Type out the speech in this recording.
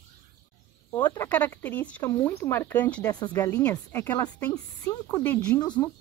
Outra característica muito marcante dessas galinhas é que elas têm 5 dedinhos no